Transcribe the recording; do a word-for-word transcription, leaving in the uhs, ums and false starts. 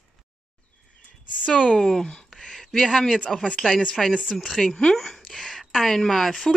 So, wir haben jetzt auch was Kleines, Feines zum Trinken. Einmal Vogel.